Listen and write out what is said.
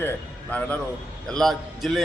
ನಾವೆಲ್ಲರೂ ಎಲ್ಲ ಜಿಲ್ಲೆಯ.